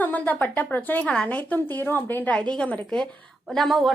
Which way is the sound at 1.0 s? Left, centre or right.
Centre.